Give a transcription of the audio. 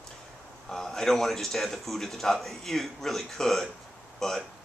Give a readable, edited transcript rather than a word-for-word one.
I don't want to just add the food at the top. You really could, but